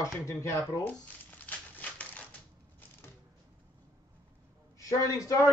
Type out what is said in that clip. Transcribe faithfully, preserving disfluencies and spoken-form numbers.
Washington Capitals. Shining Star.